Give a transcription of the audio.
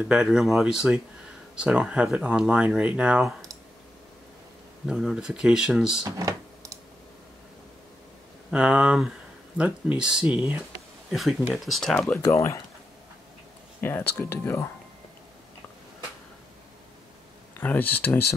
The bedroom, obviously, so I don't have it online right now. No notifications. Let me see if we can get this tablet going. Yeah, it's good to go. I was just doing some